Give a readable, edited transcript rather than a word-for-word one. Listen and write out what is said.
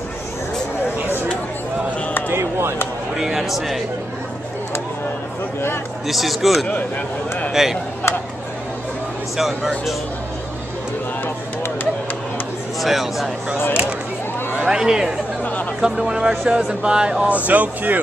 Day one, what do you got to say? I feel good. This is good. Hey, selling merch. Sales across the board. Right here. Come to one of our shows and buy all of these. So cute.